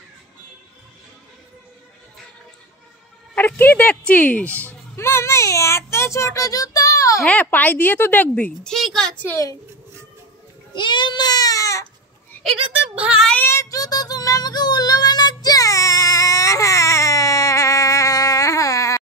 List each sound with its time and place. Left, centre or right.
3.3 s speech: left
4.9 s a child's voice: left
7.2 s speech: left
8.6 s a sound: centre
9.1 s a woman's voice: left
10.7 s a sound: left
13.0 s speech: centre
13.4 s child singing: left